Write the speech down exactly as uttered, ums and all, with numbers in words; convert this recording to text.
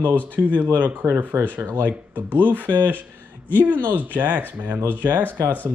Those toothy little critter fish are like the bluefish, even those jacks, man. Those jacks got some